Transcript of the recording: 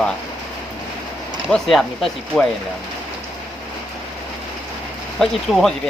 บ่แซ่บนี่แต่สิป่วยนั่นแหล้ว ผักอีตู่เฮาสิไป